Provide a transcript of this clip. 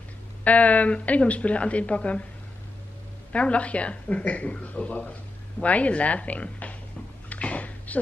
En ik ben mijn spullen aan het inpakken. Waarom lach je? Ik moet gewoon lachen. Why are you laughing? Dus